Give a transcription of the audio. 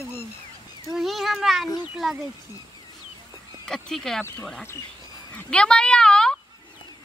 तू ही हमरा नीक लगै छी। कथी के अब तोरा के गे मैया।